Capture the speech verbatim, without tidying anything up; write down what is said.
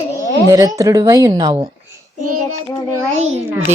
నిరతుడివై ఉన్నావు. నిరతుడివై.